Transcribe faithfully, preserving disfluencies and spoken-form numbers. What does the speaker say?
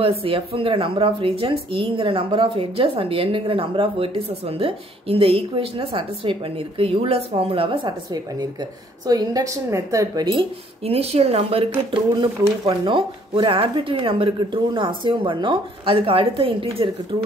எஃப்ங்கிற number of regions, இங்கிற number of edges and என்னங்கிற number of vertices வந்து இந்த ஈக்குவேஷனை சாட்டிஸ்ஃபை பண்ணியிருக்கு, யூலர்ஸ் ஃபார்முலாவை சாட்டிஸ்ஃபை பண்ணியிருக்கு. So induction method படி இனிஷியல் நம்பருக்கு ட்ரூன்னு ப்ரூவ் பண்ணோம், ஒரு ஆர்பிட்ரரி நம்பருக்கு ட்ரூன்னு அசியூம் பண்ணோம், அதுக்கு அடுத்த இன்டீஜருக்கு ட்ரூ.